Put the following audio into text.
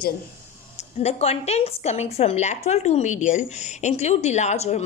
The contents coming from lateral to medial include the larger